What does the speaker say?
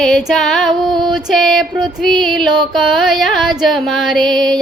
જાવું છે પૃથ્વી લોક આજ મારે.